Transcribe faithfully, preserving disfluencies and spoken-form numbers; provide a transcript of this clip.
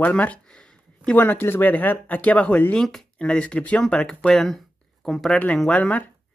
Walmart. Y bueno, aquí les voy a dejar aquí abajo el link en la descripción para que puedan comprarla en Walmart.